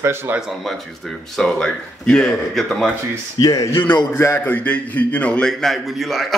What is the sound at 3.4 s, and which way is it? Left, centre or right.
Speech, left.